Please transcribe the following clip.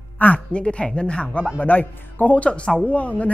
Add những cái thẻ ngân hàng của các bạn vào đây. Có hỗ trợ 6 ngân.